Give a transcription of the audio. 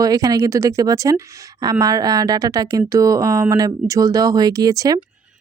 এখানে কিন্তু দেখতে পাচ্ছেন আমার ডাটাটা কিন্তু মানে ঝোল দেওয়া হয়ে গিয়েছে।